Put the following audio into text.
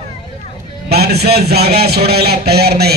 माणसं जागा सोडायला तयार नाही.